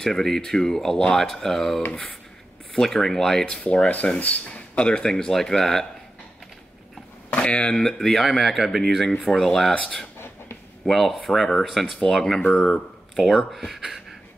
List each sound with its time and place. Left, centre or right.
0.0 s speech: centre
1.9 s speech: left
2.7 s speech: centre
3.6 s speech: left; by 5.9 s centre
7.2 s speech: left; by 9.1 s centre
9.4 s speech: centre
10.1 s a sound: left
10.9 s speech: centre
12.5 s speech: centre
13.1 s speech: centre